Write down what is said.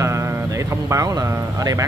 Để thông báo là ở đây bán.